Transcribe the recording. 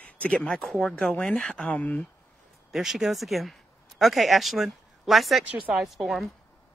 To get my core going. There she goes again. Okay, Ashlyn, last exercise for him.